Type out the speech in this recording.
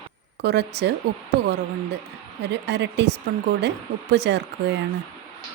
കുറച്ച് ഉപ്പ് കുറവുണ്ട്. ഒരു അര ടീസ്പൂൺ കൂടെ ഉപ്പ് ചേർക്കുകയാണ്.